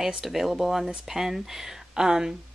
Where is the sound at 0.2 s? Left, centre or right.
Centre.